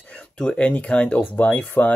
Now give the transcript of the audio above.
to any kind of Wi-Fi.